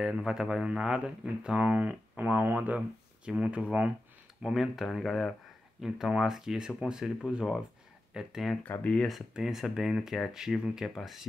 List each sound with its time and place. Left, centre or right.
0.0 s speech: centre; by 3.9 s right
4.4 s speech: centre
8.7 s speech: left
9.3 s speech: centre